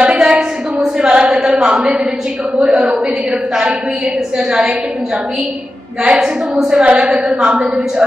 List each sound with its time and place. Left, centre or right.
0.0 s a sound: centre
1.0 s chant: centre
4.5 s a woman's voice: centre
6.0 s a woman's voice: centre
7.1 s a woman's voice: centre